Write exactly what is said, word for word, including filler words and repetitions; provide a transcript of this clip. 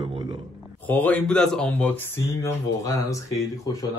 مولا. خب آقا، این بود از unboxing. من واقعا هنوز خیلی خوشحالم.